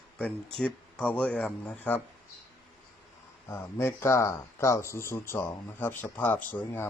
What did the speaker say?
เป็นชิป Power Amp นะครับ Mega 9002 นะครับ สภาพสวยงาม